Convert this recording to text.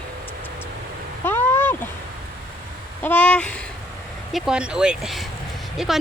ป๊าด แต่ว่า ยายกร โอ้ย ยายกร